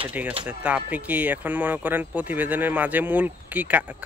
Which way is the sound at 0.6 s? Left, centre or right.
Centre.